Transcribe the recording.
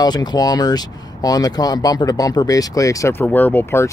kilometers on the bumper to bumper, basically, except for wearable parts.